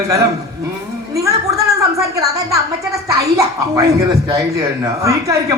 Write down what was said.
കലം. നിങ്ങൾ കൂടുതലൊന്നും സംസാരിക്കണം, അതെന്റെ അമ്മച്ചിയുടെ സ്റ്റൈലാ. ഭയങ്കര സ്റ്റൈല് തന്നെ. ഫ്രീക്കായിരിക്കും.